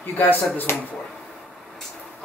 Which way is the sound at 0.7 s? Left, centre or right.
Left.